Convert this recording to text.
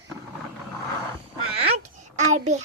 Bak,